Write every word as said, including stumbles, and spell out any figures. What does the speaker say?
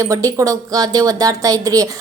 ಬಡ್ಡಿ ಕೊಡೋಕ್ಕಾಗದೆ ಒದ್ದಾಡ್ತಾ ಇದ್ರಿ.